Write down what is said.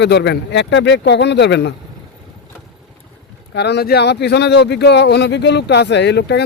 ধরবেন, একটা ব্রেক কখনো ধরবেন না। কারণ যে আমার পিছনে যে অনভিজ্ঞ লোকটা আছে, এই লোকটা।